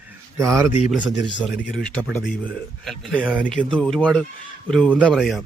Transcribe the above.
ഒരു 6 ദ്വീപിൽ സഞ്ചരിച്ചു സാർ. എനിക്കൊരു ഇഷ്ടപ്പെട്ട ദ്വീപ്, എനിക്ക് എന്തോ ഒരുപാട് ഒരു എന്താ പറയുക.